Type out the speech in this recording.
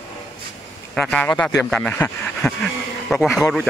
ราคาก็ถ้าเตรียมกันนะ เพราะว่าเขารู้จัก